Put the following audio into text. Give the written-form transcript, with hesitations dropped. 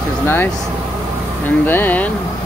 Which is nice. And then